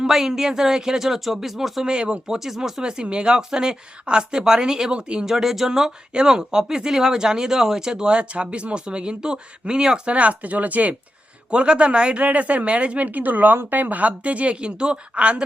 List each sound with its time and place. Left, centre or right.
0.1 s speech: centre
1.8 s speech: right
5.2 s speech: centre
10.1 s speech: right
11.5 s speech: right